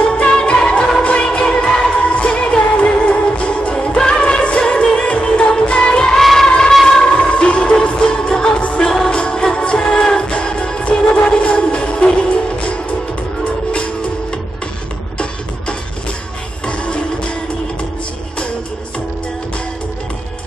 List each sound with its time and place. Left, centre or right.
0.0 s music: left
6.1 s music: centre
6.9 s music: left
9.1 s music: left
16.6 s music: left